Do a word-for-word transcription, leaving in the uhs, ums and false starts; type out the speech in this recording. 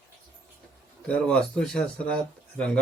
तर वास्तुशास्त्रात रंगा.